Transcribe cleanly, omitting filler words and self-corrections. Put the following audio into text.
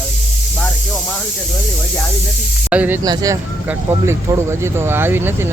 બહાર કેવો માહોલ છે જોઈ લે, હજી આવી નથી. આવી રીતના છે કાંઈક પબ્લિક થોડુંક હજી તો આવી નથી.